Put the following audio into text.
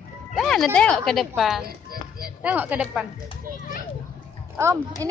Nah, tengok ke depan. Tengok ke depan. Om, ini.